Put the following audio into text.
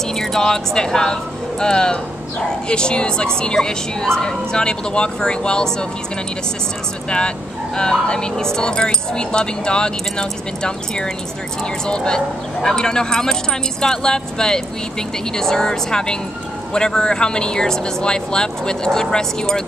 Senior dogs that have issues, like senior issues, and he's not able to walk very well, so he's going to need assistance with that. I mean, he's still a very sweet, loving dog, even though he's been dumped here and he's 13 years old, but we don't know how much time he's got left, but we think that he deserves having whatever, how many years of his life left with a good rescue or a